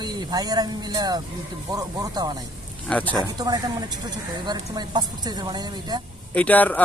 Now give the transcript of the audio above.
ওই ভাই আর আমি মিলে বড়টা বানাই। আচ্ছা। আগে তো বানাইতাম মানে ছোট ছোট, এবার একটু মানে পাসপোর্ট সাইজের বানাইলাম এটা। এটার।